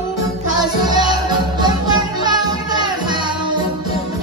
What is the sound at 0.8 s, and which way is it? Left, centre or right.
Music, centre.